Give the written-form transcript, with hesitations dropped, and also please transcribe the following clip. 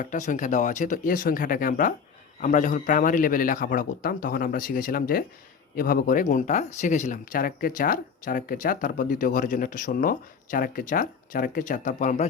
একটা সংখ্যা দেওয়া আছে। তো এই সংখ্যাটাকে আমরা যখন প্রাইমারি লেভেলে লেখাপড়া করতাম তখন আমরা শিখেছিলাম যে এভাবে করে গুণটা শিখেছিলাম, 4 1 4, 4 1 4, তারপর দ্বিতীয় ঘরের জন্য একটা 0, 4 1 4, 4 1 4, তারপর আমরা।